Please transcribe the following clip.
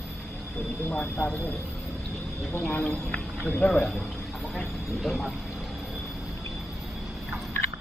Itu mantap itu. Itu nganu. Bener ya? Apakah? Itu mas.